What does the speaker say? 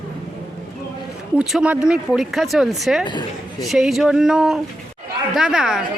উচ্চ মাধ্যমিক পরীক্ষা চলছে, সেই জন্য। দাদা।